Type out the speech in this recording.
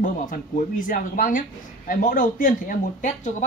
Bơm ở phần cuối video cho các bác nhé. Đấy, mẫu đầu tiên thì em muốn test cho các bác.